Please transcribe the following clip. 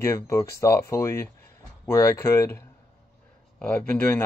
Give books thoughtfully where I could. I've been doing that.